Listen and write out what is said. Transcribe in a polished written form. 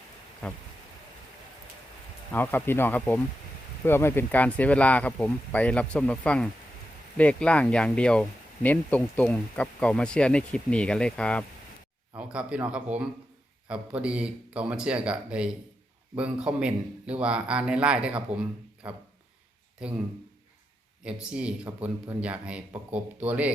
ครับ เอาครับพี่น้องครับผม เพื่อไม่เป็นการเสียเวลาครับผมไปรับชมรับฟังเลขล่างอย่างเดียว เน้นตรงๆกับเก่ามาเชียร์ในคลิปนี้กันเลยครับ เอาครับพี่น้องครับผมครับพอดีเก่ามาเชียร์ก็ได้เบิ่งคอมเมนต์หรือว่าอ่านในไลน์ได้ครับผมครับถึง FC ครับเพิ่นอยากให้ประกบตัวเลข